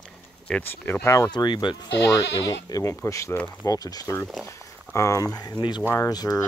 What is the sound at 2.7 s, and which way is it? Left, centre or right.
Speech, left.